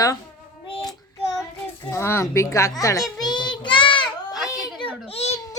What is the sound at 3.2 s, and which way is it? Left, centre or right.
Child singing, left.